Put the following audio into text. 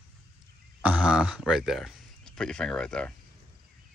Uh-huh, right there. Put your finger right there.